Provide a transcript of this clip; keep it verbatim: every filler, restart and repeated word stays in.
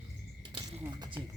Anjing.